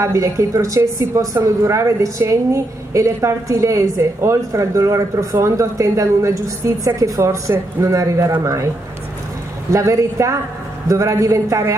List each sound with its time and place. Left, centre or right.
0.0 s a woman's voice: right
9.7 s a woman's voice: right